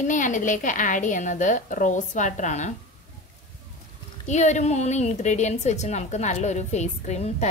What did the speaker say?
പിന്നെ ഞാനിതിലേക്ക് ആഡ് ചെയ്യുന്നത് റോസ് വാട്ടറാണ്. ഈ ഒരു 3 ഇൻഗ്രീഡിയൻസ് വെച്ച് നമുക്ക് നല്ലൊരു ഫേസ് ക്രീം.